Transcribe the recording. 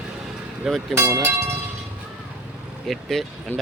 23/8.